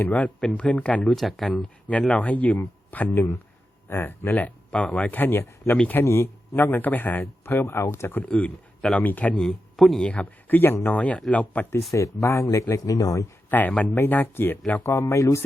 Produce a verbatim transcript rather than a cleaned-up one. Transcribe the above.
ห็นว่าเป็นเพื่อนกันรู้จักกัน งั้นเราให้ยืมพันหนึ่งอ่านั่นแหละประมาณว่าแค่นี้เรามีแค่นี้ นอกนั้นก็ไปหาเพิ่มเอาจากคนอื่น แต่เรามีแค่นี้พูดอย่างนี้ครับ คืออย่างน้อยอ่ะเราปฏิเสธบ้างเล็กๆน้อยๆแต่มันไม่น่าเกลียดแล้วก็ไม่รู้สึก